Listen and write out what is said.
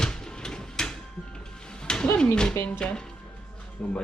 Bu da mini bence.